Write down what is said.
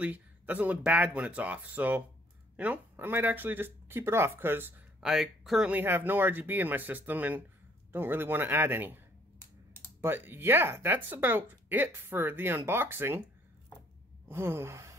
Doesn't look bad when it's off. So, you know, I might actually just keep it off because I currently have no RGB in my system and don't really want to add any. But yeah, that's about it for the unboxing.